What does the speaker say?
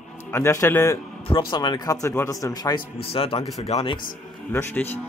An der Stelle Props an meine Katze, du hattest einen Scheiß-Booster, danke für gar nichts. Lösch dich.